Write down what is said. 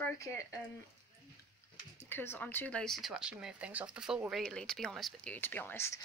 Broke it because I'm too lazy to actually move things off the floor, really, to be honest with you, to be honest.